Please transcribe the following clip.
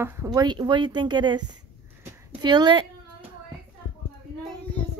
What do you think it is? Feel it?